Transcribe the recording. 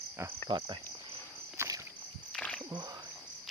อ่ะทอดไป โอ้ย